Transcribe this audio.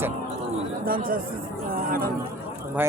দাম চাচ্ছি 58। ভাই।